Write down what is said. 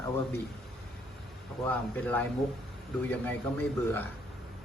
อวบิ เพราะว่ามันเป็นลายมุกดูยังไงก็ไม่เบื่อ